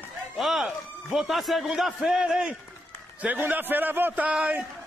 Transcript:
Ó, voltar segunda-feira, hein? Segunda-feira voltar, hein?